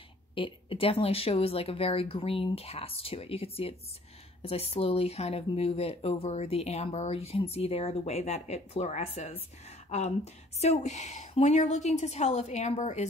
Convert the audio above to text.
It definitely shows like a very green cast to it. You can see it's, as I slowly kind of move it over the amber, you can see there the way that it fluoresces. So when you're looking to tell if amber is